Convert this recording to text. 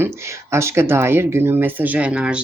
Aşka dair günün mesajı enerji.